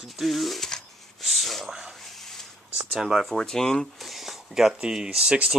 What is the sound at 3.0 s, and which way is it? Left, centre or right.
Speech, centre.